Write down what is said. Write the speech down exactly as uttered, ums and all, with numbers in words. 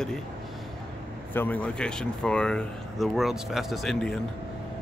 City. Filming location for the world's fastest Indian.